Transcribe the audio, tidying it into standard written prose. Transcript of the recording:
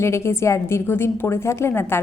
রেখেছি, আর দীর্ঘদিন পরে থাকলে না তার।